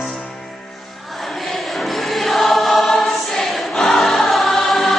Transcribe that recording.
I'm in a New York state of mind.